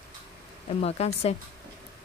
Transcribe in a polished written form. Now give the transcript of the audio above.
Em mời các anh xem.